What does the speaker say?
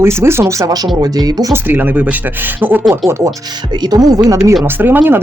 Колись висунувся в вашому роді і був розстріляний, вибачте. Ну от, от, от, от. І тому ви надмірно стримані.